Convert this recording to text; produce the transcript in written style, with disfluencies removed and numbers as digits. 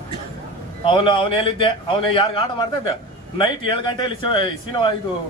ಅವನು ಎಲ್ಲಿದ್ದೆ, ಅವನು ಯಾರಿಗ ಆಟ ಮಾಡ್ತಾ ಇದ್ದೆ. ನೈಟ್ 7 ಗಂಟೆಯಲ್ಲಿ ಸಿನಿಮಾ ಇದು.